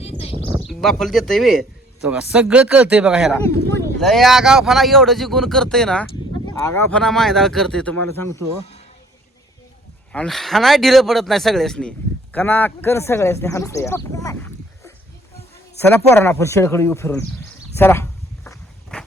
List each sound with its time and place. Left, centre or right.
0.0 s bird: centre
0.6 s speech: centre
10.1 s speech: centre
15.9 s speech: centre
17.7 s walk: centre